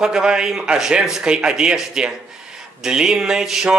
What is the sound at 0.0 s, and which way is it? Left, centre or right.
Speech, centre.